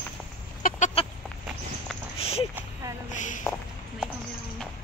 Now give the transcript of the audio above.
Hello guys, मैं।